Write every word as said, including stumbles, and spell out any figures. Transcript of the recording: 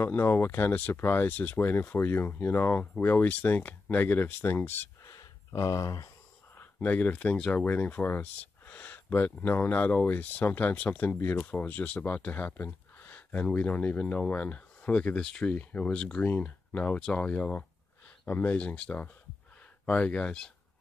Don't know what kind of surprise is waiting for you. You know, we always think negative things, uh, negative things are waiting for us. But no, not always. Sometimes something beautiful is just about to happen, and we don't even know when. Look at this tree. It was green. Now it's all yellow. Amazing stuff. All right, guys.